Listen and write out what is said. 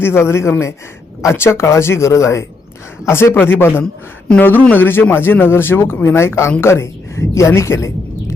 साजरी करणे आजच्या काळाची गरज आहे, असे प्रतिपादन नळदुर्ग नगरीचे माजी नगरसेवक विनायक अंकारे यांनी केले.